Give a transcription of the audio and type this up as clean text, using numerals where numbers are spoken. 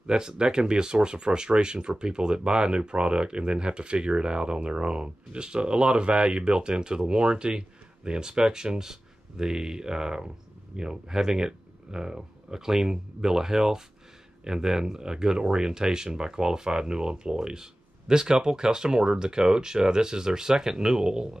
That can be a source of frustration for people that buy a new product and then have to figure it out on their own. Just a lot of value built into the warranty, the inspections, the having it a clean bill of health, and then a good orientation by qualified Newell employees. This couple custom ordered the coach. This is their second Newell.